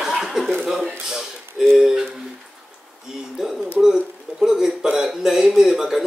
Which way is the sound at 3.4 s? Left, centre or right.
Centre.